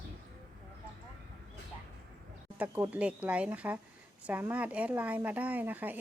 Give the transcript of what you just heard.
ตะกรุดเหล็กไหลนะคะ สามารถ add ไลน์มาได้นะคะ